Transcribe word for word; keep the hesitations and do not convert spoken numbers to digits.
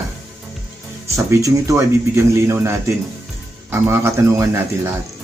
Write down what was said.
Sa video ito ay bibigyang linaw natin ang mga katanungan natin lahat.